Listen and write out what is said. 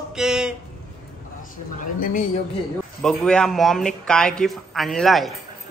Okay. मी योग्य. बघूया मॉमने काय गिफ्ट आणलाय.